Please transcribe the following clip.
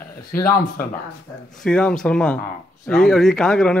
श्री राम शर्मा। श्री राम शर्मा। हाँ। ये और ये कहाँ के रहने?